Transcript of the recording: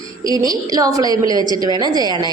ഇനി ലോ ഫ്ലെയിമിൽ വെച്ചിട്ട് വേണം ചെയ്യാനായിട്ട്.